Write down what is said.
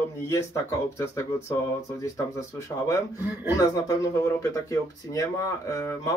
Jest taka opcja z tego, co gdzieś tam zasłyszałem. U nas na pewno w Europie takiej opcji nie ma.